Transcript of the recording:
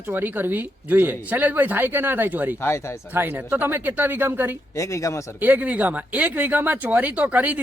ચોરી કરવી જોઈએ. શૈલેષભાઈ, થાય કે ના થાય ચોરી? થાય, થાય સર. થાય ને? તો તમે કેટલા વીઘામાં કરી? એક વીઘામાં સર. એક વીઘામાં. એક વીઘામાં ચોરી તો કરી.